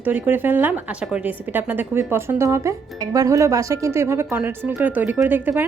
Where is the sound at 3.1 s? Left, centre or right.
Right.